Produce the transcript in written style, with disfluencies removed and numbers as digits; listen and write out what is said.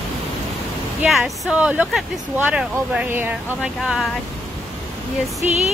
Yeah, so look at this water over here. Oh my God. You see?